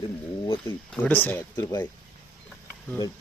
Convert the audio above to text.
30, 20 ರೂಪಾಯಿ, 10 ರೂಪಾಯಿ.